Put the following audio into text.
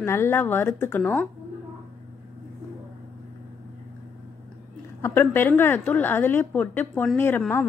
நல்லா வறுத்துக்கணும். அப்புறம் பெருங்காயத்தூள் அதிலே போட்டு பொன்னிறமாக